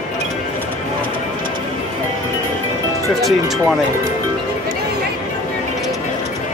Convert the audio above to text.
1520.